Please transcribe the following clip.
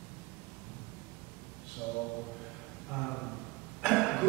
So,